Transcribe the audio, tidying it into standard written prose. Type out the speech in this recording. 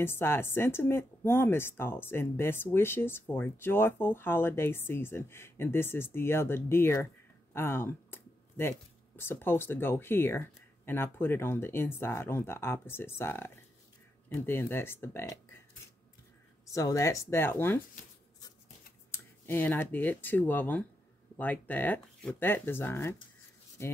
Inside sentiment, warmest thoughts and best wishes for a joyful holiday season. And this is the other deer that's supposed to go here, and I put it on the inside on the opposite side. And then that's the back. So that's that one. And I did two of them like that with that design.